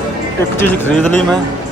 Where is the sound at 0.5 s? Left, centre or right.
Centre.